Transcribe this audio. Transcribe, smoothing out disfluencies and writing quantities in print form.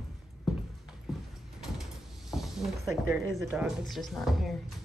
Looks like there is a dog, it's just not here.